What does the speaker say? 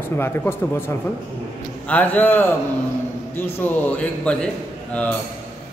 बस्नु भएको थियो, कस्तो भयो छलफल? आज दिउँसो 1 बजे।